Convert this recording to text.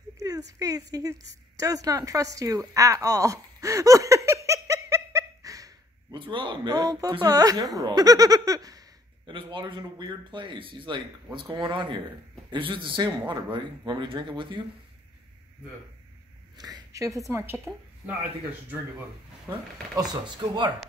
Look at his face. He does not trust you at all. What's wrong, man? Oh, Because you have a camera on him. And his water's in a weird place. He's like, what's going on here? It's just the same water, buddy. Want me to drink it with you? Yeah. Should we put some more chicken? No, I think I should drink it with What? Also, it's good water.